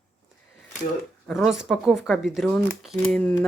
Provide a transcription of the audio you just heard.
Розпаковка Бідронки.